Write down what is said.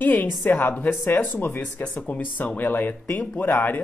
E encerrado o recesso, uma vez que essa comissão ela é temporária,